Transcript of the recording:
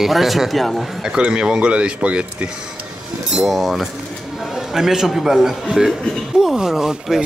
Ora ci sentiamo. Ecco le mie vongole degli spaghetti. Buone. Le mie sono più belle. Sì. Buono il pesce.